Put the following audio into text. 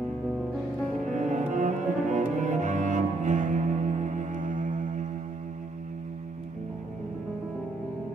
(no speech)